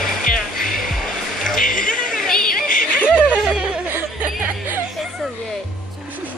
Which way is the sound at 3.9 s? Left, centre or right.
Right.